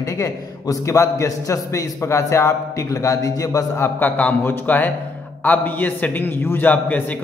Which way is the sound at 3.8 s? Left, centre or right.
Left.